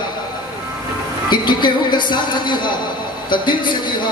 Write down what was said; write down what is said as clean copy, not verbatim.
कि तू केहू के साथ दीह तो दिल से दीह।